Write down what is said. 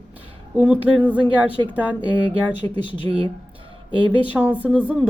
Umutlarınızın gerçekten gerçekleşeceği ve şansınızın